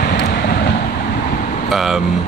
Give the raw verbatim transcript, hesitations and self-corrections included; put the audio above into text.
Um.